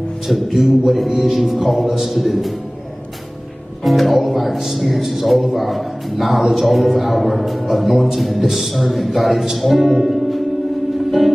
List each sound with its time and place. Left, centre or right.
0.3 s a man's voice: centre
3.8 s a man's voice: centre
11.1 s music: centre